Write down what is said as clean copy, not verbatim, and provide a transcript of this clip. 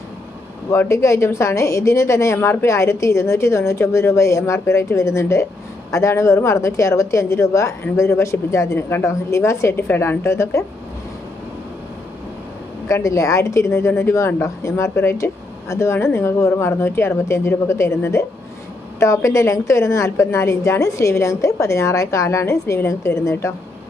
Boutique items ആണ്. ഇതിന് തന്നെ MRP 1299 രൂപ MRP rate വരുന്നുണ്ട്. അതാണ് വെറും 665 രൂപ, 80 രൂപ ഷിപ്പിംഗ് ചാർജിന്. കണ്ടോ, ലിവ സർട്ടിഫൈഡ് ആണ് കേട്ടോ ഇതൊക്കെ. കണ്ടില്ലേ, 1290 രൂപ കണ്ടോ MRP rate. അതുമാണ് നിങ്ങൾക്ക് വെറും 665 രൂപക്ക് തരുന്നത്. ടോപ്പിന്റെ ലെങ്ത്ത് വരുന്നത് 44 ഇഞ്ചാണ്. സ്ലീവ് ലെങ്ത്ത് 16.25 ആണ് സ്ലീവ് ലെങ്ത്ത് വരുന്നത് കേട്ടോ.